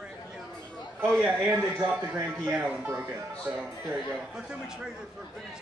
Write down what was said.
Oh yeah, and they dropped the grand piano and broke it. So there you go. But then we traded it for a vintage.